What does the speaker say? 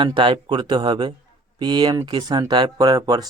Type করতে হবে। PM কিষাণ type করার পর।